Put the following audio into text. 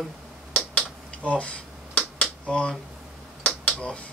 Off, on, off.